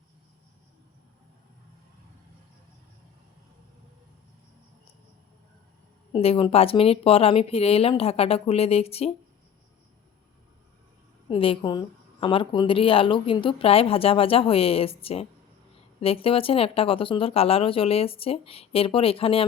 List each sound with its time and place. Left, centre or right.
6.1 s speech: left
11.3 s speech: left